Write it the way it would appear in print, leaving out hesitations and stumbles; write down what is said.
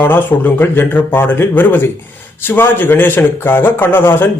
சொல்லுங்கள் என்ற பாடலில் வருவது. சிவாஜி கணேசனுக்காக கண்ணதாசன்.